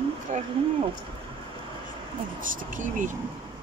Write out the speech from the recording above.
Wat krijg ik nou? Oh, dat is de kiwi.